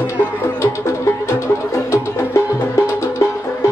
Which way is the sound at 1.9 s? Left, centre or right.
Left.